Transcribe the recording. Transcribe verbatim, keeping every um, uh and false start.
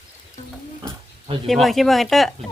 ชิมเบิ่งชิมเบิ่งไอ้เตอร์